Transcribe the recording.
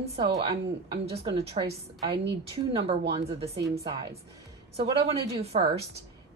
So I'm just going to trace, I need two number ones of the same size. So what I want to do first